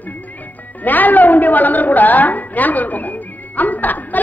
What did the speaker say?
మేడలో ఉండే వాళ్ళందరూ కూడా మేనలు అనుకుంటారు. అంత.